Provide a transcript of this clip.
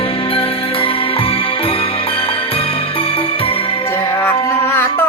จากนาต